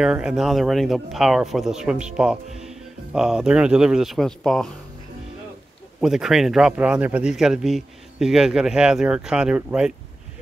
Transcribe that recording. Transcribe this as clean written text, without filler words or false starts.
And now they're running the power for the swim spa. They're going to deliver the swim spa with a crane and drop it on there, but these guys got to have their conduit right.